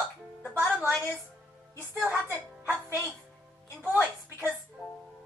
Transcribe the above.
The bottom line is, you still have to have faith in boys because.